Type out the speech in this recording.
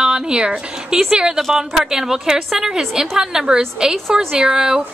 On here. He's here at the Baldwin Park Animal Care Center. His impound number is A40.